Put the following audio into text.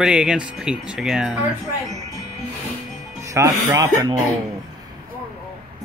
Ready against Peach again. Arch rival. Shot, drop, and roll. Or roll.